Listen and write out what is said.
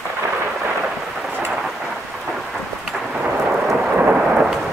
(no speech)